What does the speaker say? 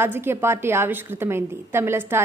రాజకీయ పార్టీ ఆవిష్కృతమైంది. తమిళ స్టార్.